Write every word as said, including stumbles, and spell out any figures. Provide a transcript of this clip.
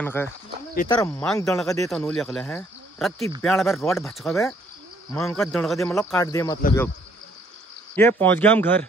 इतर मांग दणका दे तो नो लेखले हैं रत्ती ब्याड़ बार रोड भचकबे मांग का दणका दे मतलब काट दे मतलब। ये पहुंच गया हम घर।